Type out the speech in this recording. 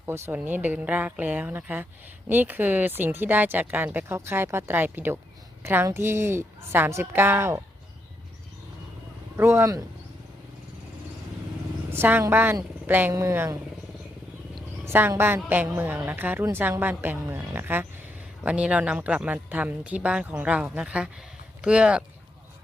โกศลนี้เดินรากแล้วนะคะ นี่คือสิ่งที่ได้จากการไปเข้าค่ายพระไตรปิฎกครั้งที่ 39 ร่วม สร้างบ้านแปลงเมือง สร้างบ้านแปลงเมืองนะคะ รุ่นสร้างบ้านแปลงเมืองนะคะ วันนี้เรานำกลับมาทำที่บ้านของเรานะคะ เพื่อ